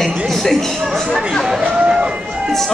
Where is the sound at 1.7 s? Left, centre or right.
Centre.